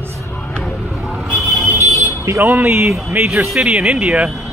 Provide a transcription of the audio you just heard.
The only major city in India.